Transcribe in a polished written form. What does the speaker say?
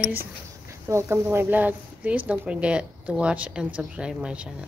Guys, welcome to my vlog. Please don't forget to watch and subscribe my channel.